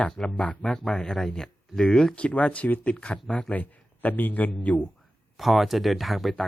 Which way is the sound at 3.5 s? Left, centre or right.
Left.